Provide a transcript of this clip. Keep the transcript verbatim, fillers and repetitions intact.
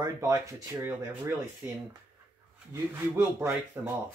Road bike material, they're really thin. You, you will break them off.